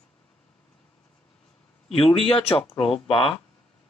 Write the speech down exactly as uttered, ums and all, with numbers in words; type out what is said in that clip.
Urea চক্র বা।